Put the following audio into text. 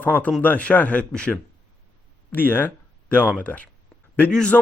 Fatımda şerh etmişim diye devam eder. Bediüzzaman.